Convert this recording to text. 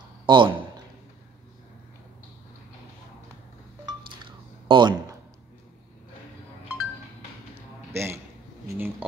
On. On. Bang, meaning.